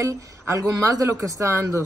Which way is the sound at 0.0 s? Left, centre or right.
Right.